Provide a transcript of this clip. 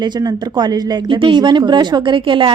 नंतर कॉलेजला एकदा इथे इवाने ब्रश वगैरे केला.